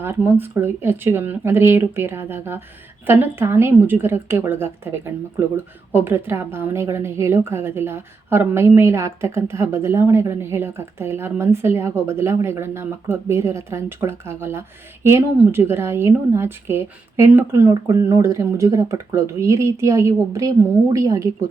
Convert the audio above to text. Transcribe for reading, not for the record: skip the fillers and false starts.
ಹಾರ್ಮೋನ್ಸ್ಗಳು ಹೆಚ್ಚು ಅಂದರೆ ಏರುಪೇರಾದಾಗ ತನ್ನ ತಾನೇ ಮುಜುಗರಕ್ಕೆ ಒಳಗಾಗ್ತವೆ ಗಂಡು ಮಕ್ಕಳುಗಳು. ಒಬ್ರ ಹತ್ರ ಆ ಭಾವನೆಗಳನ್ನು ಹೇಳೋಕ್ಕಾಗೋದಿಲ್ಲ, ಅವ್ರ ಮೈ ಮೇಲೆ ಆಗ್ತಕ್ಕಂತಹ ಬದಲಾವಣೆಗಳನ್ನು ಹೇಳೋಕ್ಕಾಗ್ತಾಯಿಲ್ಲ, ಅವ್ರ ಮನಸ್ಸಲ್ಲಿ ಆಗೋ ಬದಲಾವಣೆಗಳನ್ನು ಮಕ್ಕಳು ಬೇರೆಯವ್ರ ಹತ್ರ ಹಂಚ್ಕೊಳ್ಳೋಕ್ಕಾಗೋಲ್ಲ. ಏನೋ ಮುಜುಗರ, ಏನೋ ನಾಚಿಕೆ, ಹೆಣ್ಮಕ್ಳು ನೋಡಿದ್ರೆ ಮುಜುಗರ ಪಟ್ಕೊಳ್ಳೋದು, ಈ ರೀತಿಯಾಗಿ ಒಬ್ಬರೇ ಮೋಡಿಯಾಗಿ.